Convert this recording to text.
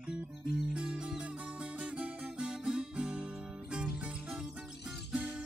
(no speech)